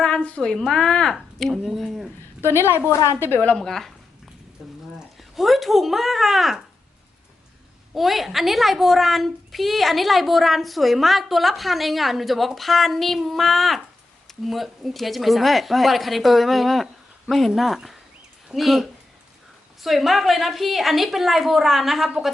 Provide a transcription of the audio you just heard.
ราณสวยมาก อันนี้นี่ ตัวนี้ลายโบราณเตเบลเราหมกะ เฮ้ยถูกมากอ่ะอุ้ยอันนี้ลายโบราณพี่อันนี้ลายโบราณสวยมากตัวละพันเองอ่ะหนูจะบอกว่าผ้านิ่มมากเมื่อเทียจะไม่ คือไม่ไม่ ว่าอะไร เออไม่เห็นหน้า นี่ สวยมากเลยนะพี่ อันนี้เป็นลายโบราณนะคะปก